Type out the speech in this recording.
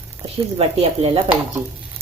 अशीच बाटी आपल्याला पाहिजे.